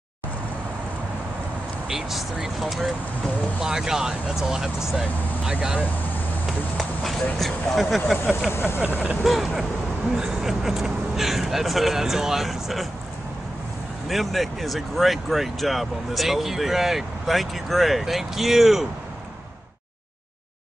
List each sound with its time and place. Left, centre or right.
1.9 s speech: centre
6.4 s a sound: centre
7.3 s speech: centre
8.5 s speech: left
8.8 s speech: right
9.2 s speech: centre
14.0 s speech: centre